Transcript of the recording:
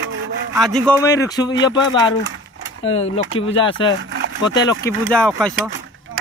Ajin ko mai ríksuyépé baru. Lokki Puja sé, pote Lokki Puja okaiso.